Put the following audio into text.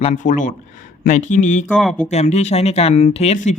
Run Full Load ในที่นี้ก็โปรแกรมที่ใช้ในการ test.